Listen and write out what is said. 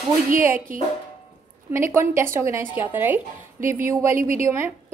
वो ये है कि मैंने कॉन्टेस्ट ऑर्गेनाइज किया था, राइट, रिव्यू वाली वीडियो में।